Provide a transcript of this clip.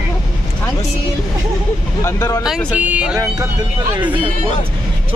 Uncle अंदर वाले uncle. अरे अंकल दिल पे ले गए। बहुत।